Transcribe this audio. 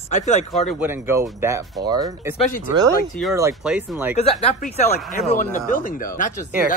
I feel like Carter wouldn't go that far, especially to your place and like, because that freaks out like everyone in the building though. Not just you.